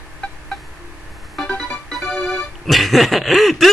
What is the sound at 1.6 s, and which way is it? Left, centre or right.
Music, centre.